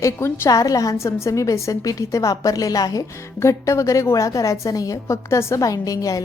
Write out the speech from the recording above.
एकूण 4 लहान चमचे मी बेसन पीठ इथे वापरलेलं आहे. घट्ट वगैरे गोळा करायचा नाहीये, फक्त असं बाइंडिंग यायला.